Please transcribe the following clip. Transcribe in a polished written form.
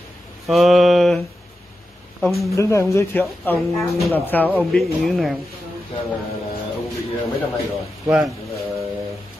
Ông đứng đây ông giới thiệu ông làm sao, ông bị như thế nào? Là ông bị mấy năm nay rồi. Vâng.